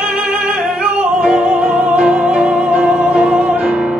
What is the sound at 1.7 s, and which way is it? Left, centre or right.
Music, right.